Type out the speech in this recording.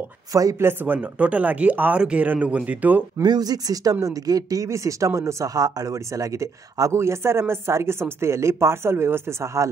5+1 total ಆಗಿ 6 ಗೇರನ್ನು ಹೊಂದಿದ್ದು music ಸಿಸ್ಟಮ್ನೊಂದಿಗೆ TV system ಅನ್ನು ಸಹ ಅಳವಡಿಸಲಾಗಿದೆ. ಹಾಗೂ SRMS ಸಾರಿಗೆ ಸಂಸ್ಥೆಯಲ್ಲಿ ಪಾರ್ಸಲ್ ವ್ಯವಸ್ಥೆ ಸಹ.